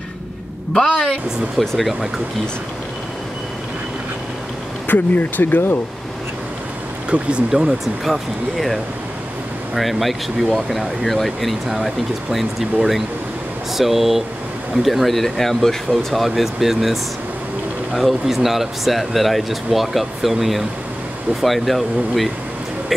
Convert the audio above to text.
Bye! This is the place that I got my cookies. Premier to go. Cookies and donuts and coffee, yeah. All right, Mike should be walking out here like anytime. I think his plane's deboarding. So I'm getting ready to ambush photog this business. I hope he's not upset that I just walk up filming him. We'll find out, won't we?